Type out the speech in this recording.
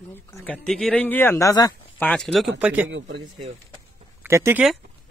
कितनी की रहेंगी अंदाजा? 5 किलो के ऊपर के। कितनी के?